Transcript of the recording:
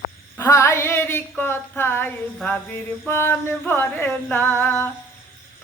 ভাইয়েরই কথায় ভাবির মন ভরে না।